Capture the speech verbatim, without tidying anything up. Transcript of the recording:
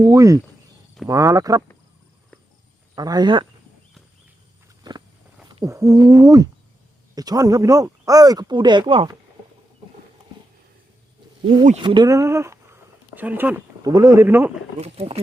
ย มาแล้วครับ อะไรฮะ โอ้โหย ไอช่อนครับพี่น้อง เอ้ยกระปูแดกเปล่า อุ้ยเดี๋ยวเดี๋ยวเดี๋ยว ช่อนช่อนตัวเบลอเลยพี่น้องกระปูกิน